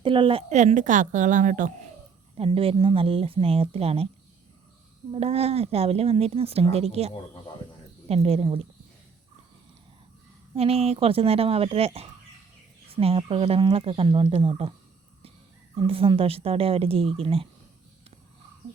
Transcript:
ഇതിലുള്ള രണ്ട് കാക്കകളാണ് കേട്ടോ. രണ്ടുപേരും നല്ല സ്നേഹത്തിലാണ്. ഇവിടെ രാവിലെ വന്നിരുന്ന് ശൃംഗരിക്കുക രണ്ടുപേരും കൂടി. അങ്ങനെ കുറച്ച് നേരം അവരുടെ സ്നേഹപ്രകടനങ്ങളൊക്കെ കണ്ടുകൊണ്ടിരുന്നു കേട്ടോ. എന്ത് സന്തോഷത്തോടെ അവർ ജീവിക്കുന്നത്.